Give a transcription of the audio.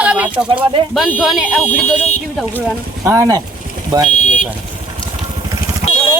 વાત તો કરવા દે. બંધ ધો ને આ ઉઘડી દો તો કેવી રીતે ઉઘડવાનું? હા, નહીં, બહાર દેખાય.